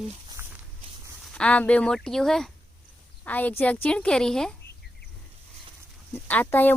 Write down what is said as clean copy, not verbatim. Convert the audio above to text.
આ બે મોટીયું હે, આ એક જરાક ચીણકેરી હે. આ તો એ.